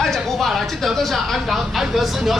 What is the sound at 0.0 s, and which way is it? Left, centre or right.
Speech, centre.